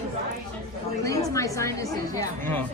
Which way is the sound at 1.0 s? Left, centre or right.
Centre.